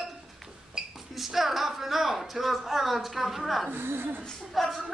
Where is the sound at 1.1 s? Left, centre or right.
Centre.